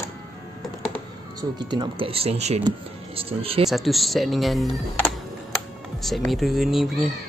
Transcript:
So kita nak buka extension. Extension satu set dengan set mirror ni punya.